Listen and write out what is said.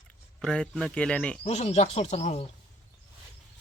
प्रयत्न केल्याने. रोशन, जाक सोड, चल हळूहळू.